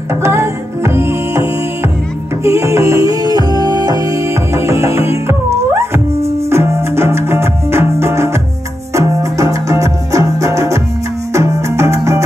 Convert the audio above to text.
Let me.